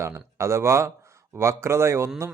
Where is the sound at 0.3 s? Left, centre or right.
Right.